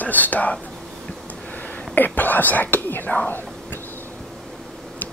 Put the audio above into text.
This stuff. And plus, I can, you know.